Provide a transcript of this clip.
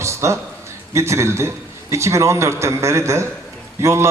Da bitirildi. 2014'ten beri de yollar.